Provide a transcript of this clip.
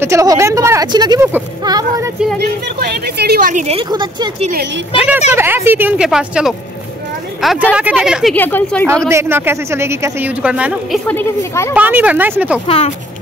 तो चलो हो गया ना तुम्हारा, अच्छी लगी बुक? हाँ बहुत अच्छी लगी। मेरे को ABCD वाली दे दी, खुद अच्छी अच्छी ले ली। बेटा सब ऐसी थी उनके पास। चलो अब चला के देखना, अब देखना कैसे चलेगी, कैसे यूज करना है ना। इसको नीचे से निकालो, पानी भरना है इसमें तो। हाँ।